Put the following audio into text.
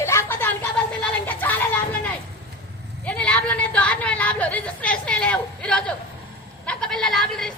లేకపోతే అనకాపల్లి జిల్లాలో ఇంకా చాలా ల్యాబ్లు ఉన్నాయి. ఎన్ని ల్యాబ్లు ఉన్నాయి? దారుణమైన ల్యాబ్లు, రిజిస్ట్రేషన్ లేవు. ఈరోజు నక్కపిల్ల ల్యాబ్లు.